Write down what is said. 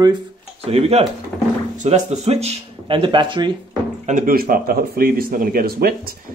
Proof. So here we go. So that's the switch and the battery and the bilge pump. Now hopefully this is not going to get us wet.